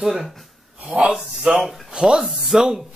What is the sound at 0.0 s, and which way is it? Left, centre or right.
Speech, centre.